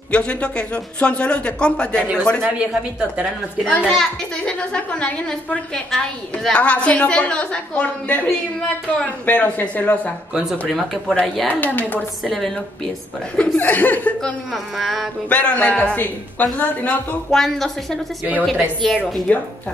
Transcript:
Yo siento que eso son celos de compas, de mejores. Es una vieja mitotera, no nos quiere andar. O sea, estoy celosa con alguien, no es porque, ay, o sea, soy celosa con mi prima, con... Pero sí es celosa. Con su prima que por allá a lo mejor se le ven los pies por atrás. Con mi mamá, con mi papá. Pero neta, sí. ¿Cuántos has atinado tú? Cuando soy celosa es porque te quiero. Yo llevo 3. ¿Y yo?